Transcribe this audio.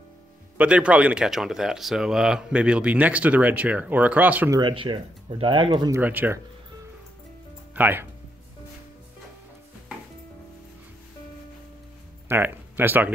But they're probably going to catch on to that, so maybe it'll be next to the red chair, or across from the red chair, or diagonal from the red chair. Hi. All right, nice talking to you.